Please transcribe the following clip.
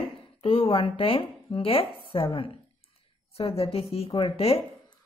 2 one time, இங்கே 7. So that is equal to.